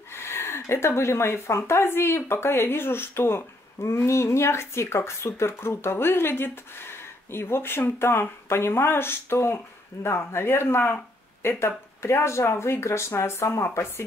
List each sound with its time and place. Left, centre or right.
0.1 s speech: left